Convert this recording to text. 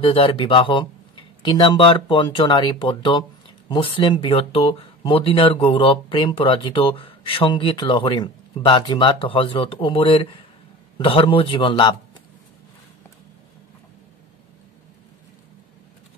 খাদিজার বিবাহ। 3 নম্বর পঞ্চনারী পদ্য, মুসলিম বীরত্ব, মদিনার গৌরব, প্রেম পরাজিত, সঙ্গীত লহরী, বাজিমাত, হজরত ওমরের ধর্মজীবন লাভ।